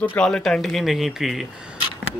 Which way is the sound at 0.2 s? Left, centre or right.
Centre.